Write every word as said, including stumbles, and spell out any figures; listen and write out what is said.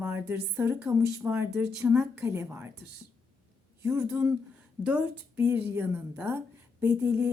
Vardır, Sarıkamış vardır, Çanakkale vardır. Yurdun dört bir yanında bedeli.